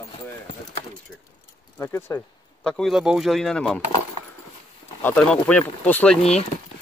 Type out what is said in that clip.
Tam to je hned všechno. Nekecej. Takovýhle bohužel jiné nemám. A tady mám úplně poslední.